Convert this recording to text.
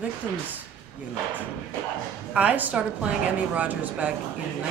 Victims Unit. I started playing Emmy Rogers back in